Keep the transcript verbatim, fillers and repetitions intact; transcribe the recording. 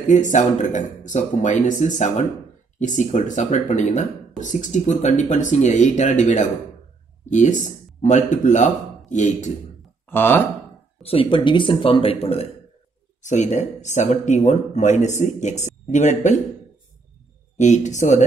Seven இருக்காங்க. So அப்போ minus seven is equal to separate பண்ணீங்கன்னா சிக்ஸ்டி ஃபோர் கண்டிப்பாக நீங்கள் எயிட்டால் டிவைட் ஆகும், is multiple of eight or. So இப்போ division form right பண்ணுது. ஸோ இதை seventy one minus x divide by eight. So அதை.